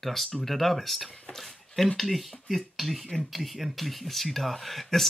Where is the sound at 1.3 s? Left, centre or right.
Centre.